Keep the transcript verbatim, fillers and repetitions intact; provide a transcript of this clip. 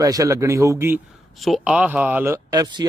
سپیشل لگنی ہوؤ گی۔ سو آہ حال ایف سی۔